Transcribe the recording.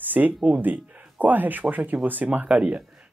C ou D. Qual a resposta que você marcaria?